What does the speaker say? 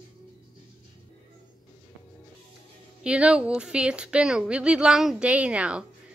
You know, Wolfie, it's been a really long day now.